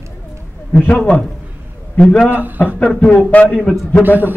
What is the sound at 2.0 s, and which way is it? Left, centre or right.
Speech, centre.